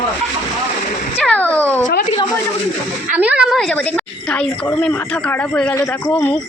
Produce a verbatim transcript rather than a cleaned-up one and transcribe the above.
চলো। সবার থেকে লম্বা হয়ে যাবো কিন্তু। আমিও লম্বা হয়ে যাবো, দেখবা। গাইস, গরমে মাথা খারাপ হয়ে গেল, দেখো মুখ।